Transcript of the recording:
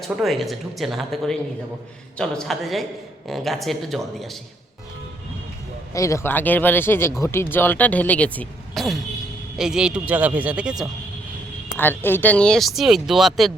ছোট হয়ে গেছে, ঢুকছে না, হাতে করেই নিয়ে যাব। চলো ছাদে যাই, গাছে একটু জল দিয়ে আসি। এই দেখো, আগের বার এসে যে ঘটির জলটা ঢেলে গেছি, এই যে এইটুক জায়গা ভেজা দেখেছো। আর এইটা নিয়ে এসেছি ওই দোয়াতের।